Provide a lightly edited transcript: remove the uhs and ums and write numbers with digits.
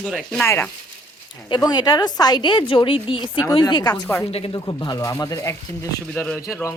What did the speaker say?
নায়রা, এবং এটারও সাইডে জড়ি দিয়ে সিকোয়েন্স দিয়ে কাজ করা। কিন্তু খুব ভালো, আমাদের এক্সচেঞ্জের সুবিধা রয়েছে, রং।